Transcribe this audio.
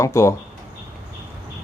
องตัว